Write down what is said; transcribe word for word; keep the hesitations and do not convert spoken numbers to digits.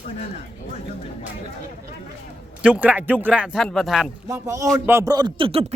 จุงกระจุงกระท่านประธาน បងប្អូន បងប្អូនตึกกึบ។